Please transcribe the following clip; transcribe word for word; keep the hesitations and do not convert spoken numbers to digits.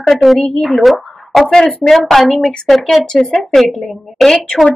कटोरी ही लो और फिर उसमें हम पानी मिक्स करके अच्छे से फेंट लेंगे। एक छोटी।